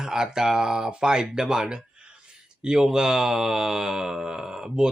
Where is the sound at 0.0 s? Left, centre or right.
Centre.